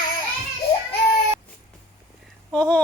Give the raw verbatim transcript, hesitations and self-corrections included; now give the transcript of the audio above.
โอ้โห